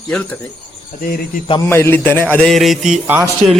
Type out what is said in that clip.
ಹೇಳುತ್ತದೆ. ಅದೇ ರೀತಿ ತಮ್ಮ ಇಲ್ಲಿದ್ದಾನೆ. ಅದೇ ರೀತಿ ಆಸ್ಟ್ರೇಲಿಯಾ.